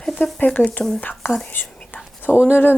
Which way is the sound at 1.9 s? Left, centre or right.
Left.